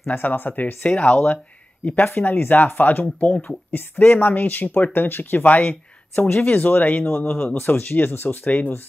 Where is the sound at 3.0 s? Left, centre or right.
Left.